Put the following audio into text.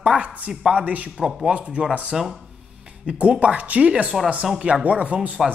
Participar deste propósito de oração e compartilhe essa oração que agora vamos fazer.